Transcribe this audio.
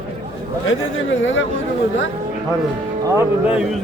Ne dediniz, ne koydunuz lan? Pardon. Abi ben 100.